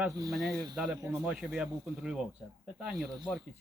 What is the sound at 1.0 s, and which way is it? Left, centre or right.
Speech, right.